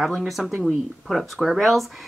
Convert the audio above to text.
Traveling or something, we put up square bales.